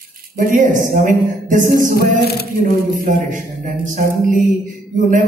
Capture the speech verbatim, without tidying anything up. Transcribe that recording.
But yes, I mean, this is where, you know, you flourish, and then suddenly you never.